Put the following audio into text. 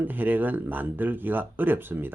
혈액은 만들기가 어렵습니다.